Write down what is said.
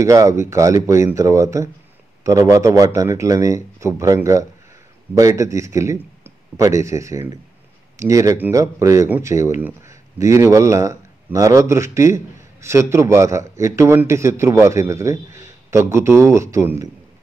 అవి కాలిపోయిన తర్వాత వాటన్నిటిని శుభ్రంగా బయట తీసుకెళ్ళి పడేసేసేయండి. ఈ రకంగా ప్రయోగం చేయవలెను. దీనివల్ల నరదృష్టి, శత్రుబాధ, ఎటువంటి శత్రుబాధ అయినా సరే తగ్గుతూ వస్తుంది.